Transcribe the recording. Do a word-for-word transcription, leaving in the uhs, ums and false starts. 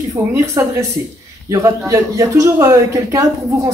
Il faut venir s'adresser. Il y aura, il y a, il y a toujours euh, quelqu'un pour vous renseigner.